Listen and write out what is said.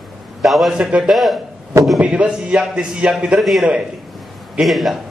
දවසකට බුදු පිළිම 100ක් 200ක් විතර තියෙනවා ඇති. ගිහිල්ලා.